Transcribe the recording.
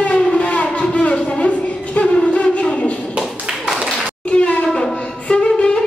Merak ediyorsanız kitabımızı okuyunuz. Tiyago, sana büyük.